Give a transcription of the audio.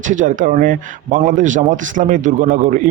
যার কারণে বাংলাদেশ জামায়াতে ইসলামী দুর্গানগর।